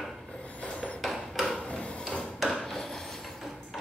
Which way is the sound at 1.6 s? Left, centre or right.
Left.